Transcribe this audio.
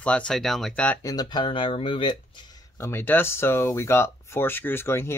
Flat side down like that. In the pattern, I remove it on my desk. So we got 4 screws going here.